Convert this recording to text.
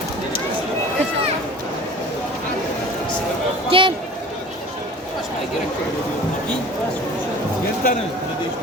Gel. Gel tane.